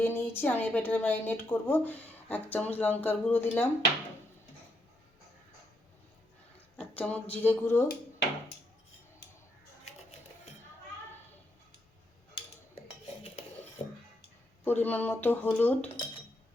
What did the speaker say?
নিয়েছি। আমি এবার এটা ম্যারিনেট করব। 1 চামচ লঙ্কার গুঁড়ো দিলাম, 1 চামচ জিরে গুঁড়ো, পরিমাণ মতো হলুদ।